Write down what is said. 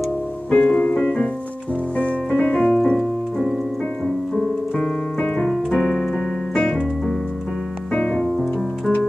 (no speech)